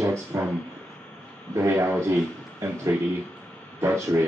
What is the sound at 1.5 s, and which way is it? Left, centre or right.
Speech, right.